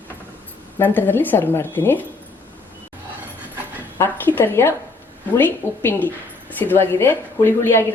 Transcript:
ನಂತರದಲ್ಲಿ ಸರ್ವ್ ಮಾಡ್ತೀನಿ. ಅಕ್ಕಿ ತರಿಯ ಹುಳಿ ಉಪ್ಪಿಂಡಿ ಸಿದ್ಧವಾಗಿದೆ. ಹುಳಿ ಹುಳಿಯಾಗಿ.